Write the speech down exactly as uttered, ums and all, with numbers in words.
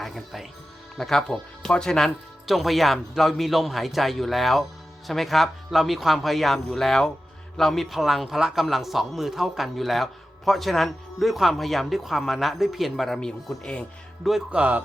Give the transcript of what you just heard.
กันไปนะครับผมเพราะฉะนั้นจงพยายามเรามีลมหายใจอยู่แล้วใช่ไหมครับ เรามีความพยายามอยู่แล้ว เรามีพลังพละกำลังสองมือเท่ากันอยู่แล้ว เพราะฉะนั้นด้วยความพยายามด้วยความมานะด้วยเพียรบารมีของคุณเอง ด้วยเอ่อ